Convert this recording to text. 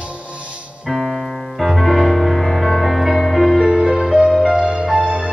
(no speech)